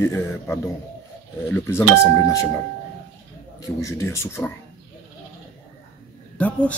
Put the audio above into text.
Pardon, le président de l'Assemblée nationale, qui aujourd'hui est souffrant. D'abord,